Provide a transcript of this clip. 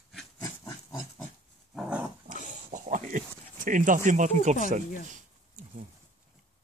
Oh, den dachte ich macht den Kopfstand.